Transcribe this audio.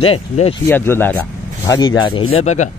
ले ले सिया दुलारा भागी जा रही, ले बगा।